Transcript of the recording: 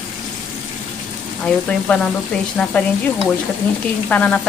Aí eu tô empanando o peixe na farinha de rosca. Tem gente que empana na